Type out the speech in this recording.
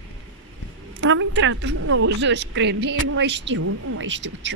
Am intrat în 90, cred, nici nu mai știu, nu mai știu ce.